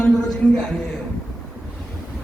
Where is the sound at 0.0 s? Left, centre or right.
Centre.